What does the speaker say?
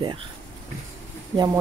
Vert. Il y a.